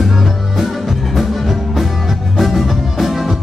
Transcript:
(no speech)